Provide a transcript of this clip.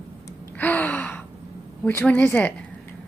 Which one is it?